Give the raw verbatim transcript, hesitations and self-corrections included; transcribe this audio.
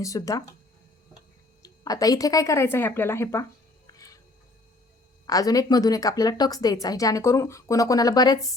सुद्धा. आता इथे काय करायचं आहे आपल्याला, हे पहा, अजून एक मधून एक आपल्याला टक्स द्यायचा आहे, जेणेकरून कोणाकोणाला बऱ्याच.